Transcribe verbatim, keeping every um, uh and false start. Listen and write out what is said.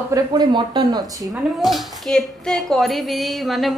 ଉପରେ ପୁଣି ମଟନ୍ ଅଛି। ମାନେ ମୁଁ କେତେ କରିବି ମାନେ।